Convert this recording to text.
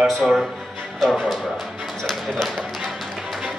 তৰফৰ পৰা।